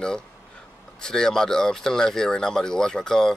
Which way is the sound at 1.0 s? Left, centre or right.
Centre.